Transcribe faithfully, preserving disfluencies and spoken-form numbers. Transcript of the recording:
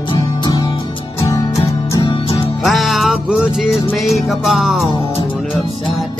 Clown puts his makeup on upside.